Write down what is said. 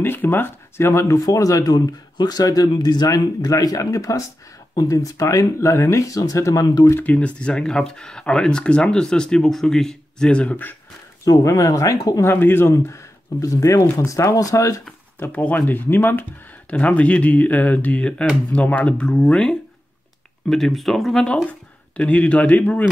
Nicht gemacht. Sie haben halt nur Vorderseite und Rückseite im Design gleich angepasst und den Spine leider nicht, sonst hätte man ein durchgehendes Design gehabt. Aber insgesamt ist das Steelbook wirklich sehr, sehr hübsch. So, wenn wir dann reingucken, haben wir hier so ein bisschen Werbung von Star Wars halt. Da braucht eigentlich niemand. Dann haben wir hier die normale Blu-ray mit dem Stormtrooper drauf. Dann hier die 3D Blu-ray.